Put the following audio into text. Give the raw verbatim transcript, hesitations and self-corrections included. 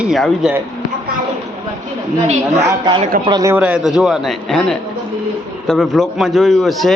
આવી જાય. હમ, અને આ કાલે કપડાં લેવરાયા તો જોવાને હે ને, તમે બ્લોકમાં જોયું હશે.